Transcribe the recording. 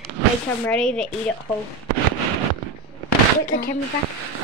Wait, I'm ready to eat it whole. Put the camera back.